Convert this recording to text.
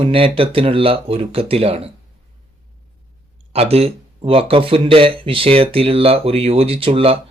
മുന്നേറ്റത്തിനുള്ള ഒരുക്കത്തിലാണ്. അത് വഖഫിന്റെ വിഷയത്തിലുള്ള ഒരു യോജിച്ചുള്ള